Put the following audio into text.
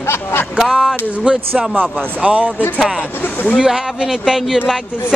God is with some of us all the time. Will you have anything you'd like to say?